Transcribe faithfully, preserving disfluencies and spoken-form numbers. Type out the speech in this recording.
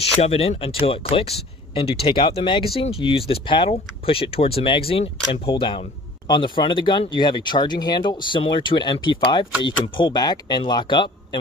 Shove it in until it clicks, and to take out the magazine, you use this paddle, push it towards the magazine, and pull down. On the front of the gun, you have a charging handle similar to an M P five that you can pull back and lock up. And